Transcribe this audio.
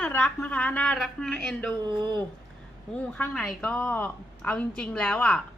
รักนะคะ น่ารักน่าเอ็นดู ข้างในก็เอาจริงๆแล้วอ่ะ